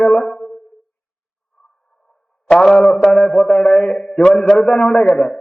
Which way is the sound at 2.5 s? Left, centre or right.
Centre.